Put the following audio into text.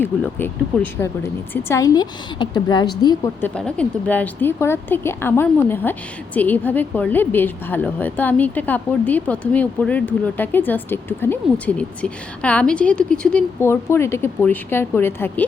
এগুলোকে একটু পরিষ্কার করে নিচ্ছি। চাইলে একটা ব্রাশ দিয়ে করতে পারো, কিন্তু ব্রাশ দিয়ে করার থেকে আমার মনে হয় যে এভাবে করলে বেশ ভালো হয়। তো আমি একটা কাপড় দিয়ে প্রথমে উপরের ধুলোটাকে জাস্ট একটুখানি মুছে নিচ্ছি। আর আমি যেহেতু কিছুদিন পর পর এটাকে পরিষ্কার করে থাকি,